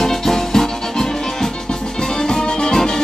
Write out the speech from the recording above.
(no speech)